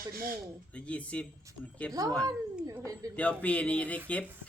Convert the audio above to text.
เป็นหมู่ ได้ 20 เก็บม่วน เห็นเป็น เดี๋ยวปีนี้ได้เก็บ